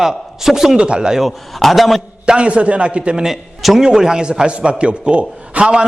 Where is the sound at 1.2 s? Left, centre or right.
Centre.